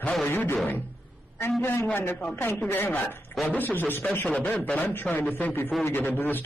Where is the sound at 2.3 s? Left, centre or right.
Left.